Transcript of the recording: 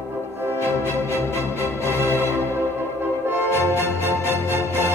(no speech)